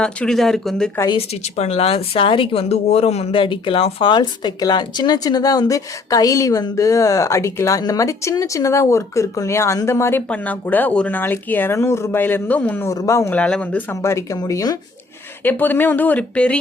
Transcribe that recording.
சுடிதாருக்கு வந்து கை ஸ்டிச் பண்ணலாம், சாரீக்கு வந்து ஓரம் வந்து அடிக்கலாம், ஃபால்ஸ் தைக்கலாம், சின்ன சின்னதாக வந்து கைலி வந்து அடிக்கலாம். இந்த மாதிரி சின்ன சின்னதாக ஒர்க் இருக்கும் இல்லையா, அந்த மாதிரி பண்ணால் கூட ஒரு நாளைக்கு 200 ரூபாயிலிருந்து 300 ரூபாய் உங்களால் வந்து சம்பாதிக்க முடியும். எப்போதுமே வந்து ஒரு பெரிய